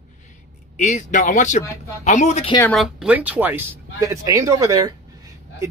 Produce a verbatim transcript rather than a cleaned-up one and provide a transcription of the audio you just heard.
Is no, I want you to, I'll move the camera, blink twice. It's aimed over there.